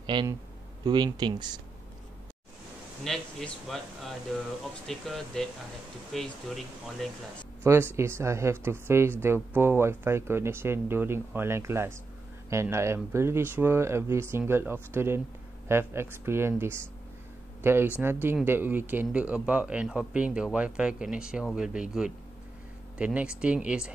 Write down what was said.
and doing things. Next is what are the obstacles that I have to face during online class. First is I have to face the poor Wi-Fi connection during online class, and I am pretty sure every single of student have experienced this. There is nothing that we can do about and hoping the Wi-Fi connection will be good. The next thing is